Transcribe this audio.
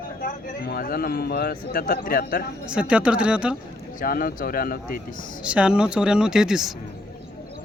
माझा नंबर 7773. 7773. 969433. 969433.